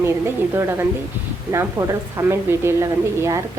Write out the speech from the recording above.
பண்ணியிருந்தேன். இதோட வந்து நான் போடுற சமையல் வீடியோவில் வந்து யாருக்கு.